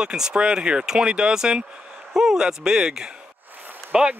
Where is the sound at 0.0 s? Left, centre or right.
Centre.